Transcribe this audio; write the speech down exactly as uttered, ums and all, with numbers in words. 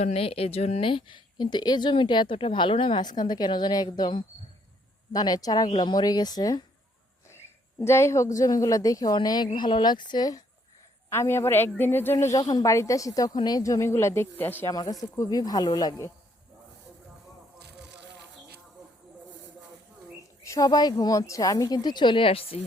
জন্যে এজন্যে কিন্তু এই জমিটা এতটা ভালো না, মাঝখান থেকে কেন জানি একদম ধানের চারাগুলো মরে গেছে। যাই হোক, জমিগুলো দেখে অনেক ভালো লাগছে। আমি আবার একদিনের জন্য যখন বাড়িতে আসি তখন এই জমিগুলো দেখতে আসি, আমার কাছে খুবই ভালো লাগে। সবাই ঘুমাচ্ছে, আমি কিন্তু চলে আসছি।